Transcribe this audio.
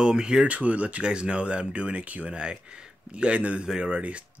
So I'm here to let you guys know that I'm doing a Q&A. You guys know this video already.